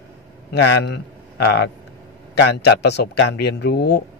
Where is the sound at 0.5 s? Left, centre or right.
Left.